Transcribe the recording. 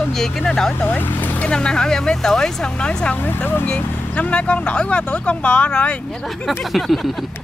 Con gì cái nó đổi tuổi. Cái năm nay hỏi em mấy tuổi, xong nói xong nói tuổi con gì? Năm nay con đổi qua tuổi con bò rồi.